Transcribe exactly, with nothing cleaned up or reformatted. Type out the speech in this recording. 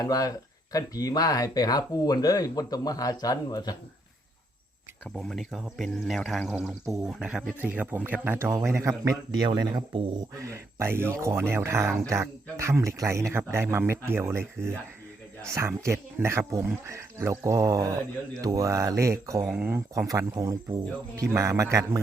ว่าขั้นผีมาให้ไปหาปู่กันเด้อบ่ต้องมาหาฉันว่าซั่น ครับผมอันนี้ก็เป็นแนวทางของหลวงปู่นะครับ FC ครับผมแคปหน้าจอไว้นะครับ เม็ดเดียวเลยนะครับ ปู่ไปขอแนวทางจากถ้ำเหล็กไหลนะครับ ได้มาเม็ดเดียวเลยคือ สามสิบเจ็ด นะครับผมแล้วก็ ตัวเลขของความฝันของหลวงปู่ที่หมามากัดมือ